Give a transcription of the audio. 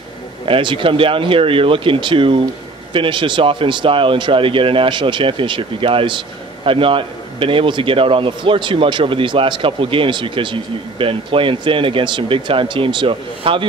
And as you come down here, you're looking to finish this off in style and try to get a national championship. You guys have not been able to get out on the floor too much over these last couple of games because you've been playing thin against some big-time teams. So how have you